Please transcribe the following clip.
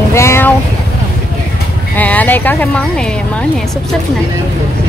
Rau. À, ở đây có cái món này mới nè, xúc xích nè.